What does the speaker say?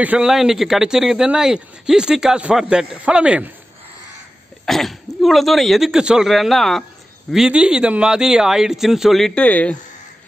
இன்றைக்கி கிடச்சிருக்குதுன்னா he's the cause for that. Follow me. இவ்வளோ தூரம் எதுக்கு சொல்கிறேன்னா, விதி இதை மாதிரி ஆயிடுச்சுன்னு சொல்லிட்டு.